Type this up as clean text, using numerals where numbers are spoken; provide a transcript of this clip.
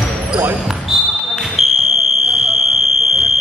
喂。